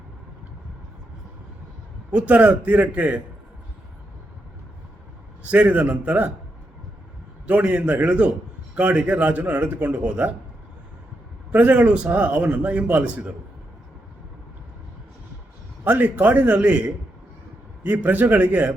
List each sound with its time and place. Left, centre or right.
2.0 s speech: right
5.4 s speech: right
7.4 s speech: right
11.5 s speech: right
15.8 s speech: right